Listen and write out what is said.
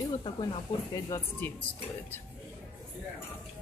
И вот такой набор 5,29 стоит.